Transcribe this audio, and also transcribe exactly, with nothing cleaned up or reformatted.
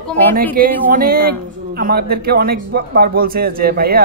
অনেকে অনেক আমাদেরকে অনেকবার বলছে যে ভাইয়া।